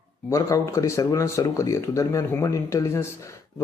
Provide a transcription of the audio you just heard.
Workout કરી surveillance શરૂ કર્યું હતું. દરમિયાન હ્યુમન ઇન્ટેલિજન્સ.